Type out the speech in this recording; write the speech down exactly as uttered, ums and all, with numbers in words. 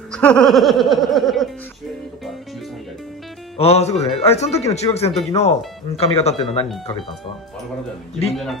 中にとか中さん以来。ああ、そういうことね。あれ、その時の中学生の時の髪型っていうのは何にかけたんですか？バラバラだよね。自分でなん